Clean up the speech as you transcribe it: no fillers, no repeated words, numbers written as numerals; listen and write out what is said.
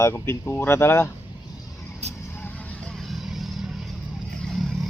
Bagong pintura talaga.